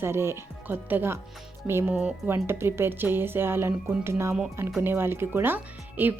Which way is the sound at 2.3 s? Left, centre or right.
Right.